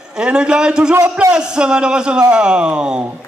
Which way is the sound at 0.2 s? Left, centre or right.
Centre.